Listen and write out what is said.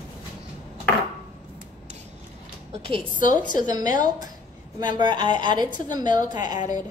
Okay, so to the milk, remember I added to the milk, I added